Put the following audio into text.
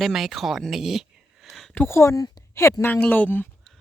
ได้ไหมขอนนี้ ทุกคนเห็ดนางลม